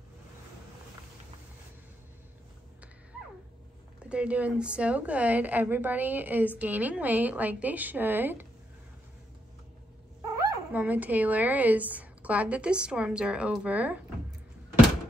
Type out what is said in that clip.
But they're doing so good. Everybody is gaining weight like they should. Mama Taylor is glad that the storms are over.